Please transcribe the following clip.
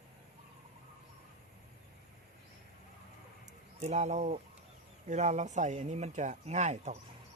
เวลาเราใส่อันนี้มันจะง่ายต่อ